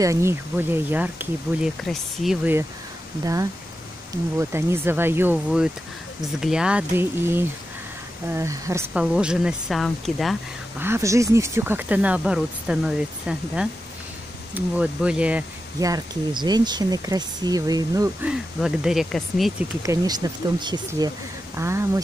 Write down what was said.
Они более яркие, более красивые, да, вот, они завоевывают взгляды и расположенность самки, да, а в жизни все как-то наоборот становится, да, вот, более яркие женщины, красивые, ну, благодаря косметике, конечно, в том числе. А